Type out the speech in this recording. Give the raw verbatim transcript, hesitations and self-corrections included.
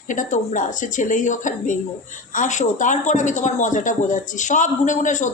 সেটা তোমরা, সে ছেলেই হোক আর মেয়েই হোক। আসো, তারপর আমি তোমার মজাটা বোঝাচ্ছি। সব গুনে গুনে শোধ।